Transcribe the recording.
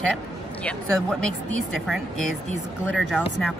Tip. Yeah. So what makes these different is these glitter gels now